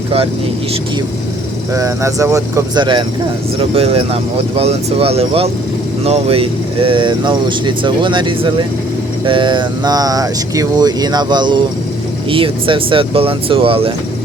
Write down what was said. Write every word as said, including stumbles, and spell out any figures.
Лікарні і шків е, на завод Кобзаренка. Зробили нам, отбалансували вал, новий, е, нову шліцову нарізали е, на шківу і на валу. І це все отбалансували.